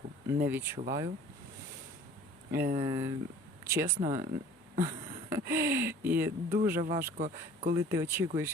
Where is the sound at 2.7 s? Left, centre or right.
Centre.